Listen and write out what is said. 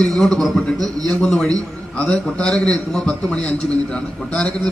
ഇങ്ങോട്ട് പുറപ്പെട്ടിട്ട് ഇയ്യംകുന്ന് വഴി അത് കൊട്ടാരക്കര എത്തുമ്പോൾ 10 മണി 5 മിനിറ്റാണ്. കൊട്ടാരക്കര.